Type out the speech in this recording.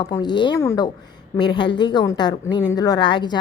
ఏం ఉండవు, మీరు హెల్తీగా ఉంటారు. నేను ఇందులో రాగి.